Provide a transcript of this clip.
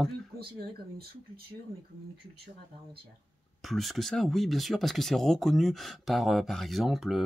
Plus considéré comme une sous-culture, mais comme une culture à part entière. Plus que ça, oui, bien sûr, parce que c'est reconnu par exemple,